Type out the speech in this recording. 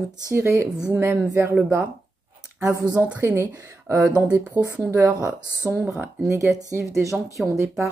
Vous tirer vous-même vers le bas, à vous entraîner dans des profondeurs sombres, négatives, des gens qui ont des parts.